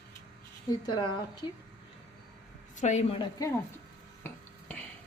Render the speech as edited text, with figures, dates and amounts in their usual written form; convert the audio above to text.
ಈ ಥರ ಹಾಕಿ ಫ್ರೈ ಮಾಡೋಕ್ಕೆ ಹಾಕಿ.